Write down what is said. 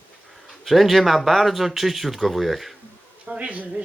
Wszędzie ma bardzo czyściutko wujek. No widzę, widzę.